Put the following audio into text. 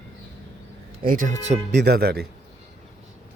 এইটা হচ্ছে বিদাদারি।